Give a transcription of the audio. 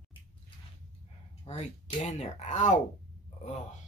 Right, get in there. Ow! Ugh.